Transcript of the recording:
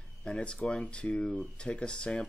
And it's going to take a sample.